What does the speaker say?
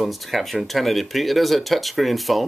One's capturing 1080p. It is a touchscreen phone.